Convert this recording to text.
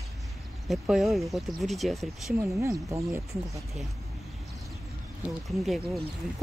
예뻐요. 요것도 무리지어서 이렇게 심어놓으면 너무 예쁜 것 같아요. 요거 금계국.